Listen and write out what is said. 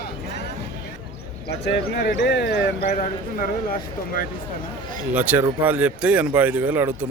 1,00,000 చెప్పిన రెడ్డి, 85 అడుగుతున్నారు. లాస్ట్ 95 ఇస్తాను. 1,00,000 రూపాయలు చెప్తే 85,000 అడుగుతున్నారు.